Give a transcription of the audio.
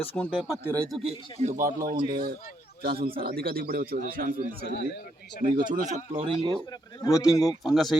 వేసుకుంటే పత్తి రైతుకి అందుబాటులో ఉండే ఛాన్స్ ఉంది సార్. అధిక దిగుబడి వచ్చే ఛాన్స్ ఉంది సార్. ఇది మీకు చూడండి సార్, ఫ్లవరింగ్, గ్రోతింగ్, ఫంగస్.